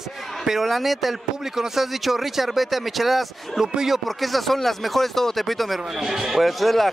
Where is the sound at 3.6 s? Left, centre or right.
Centre.